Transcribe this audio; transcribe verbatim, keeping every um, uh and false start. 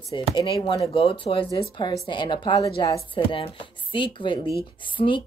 And they want to go towards this person and apologize to them secretly, sneak.